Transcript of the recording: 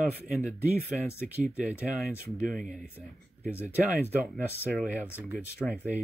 In the defense to keep the Italians from doing anything, because the Italians don't necessarily have some good strength. They